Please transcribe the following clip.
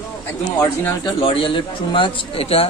একদম অরিজিনালটা লরিয়ালের ট্রুমাচ এটা।